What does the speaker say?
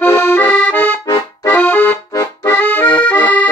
(no speech)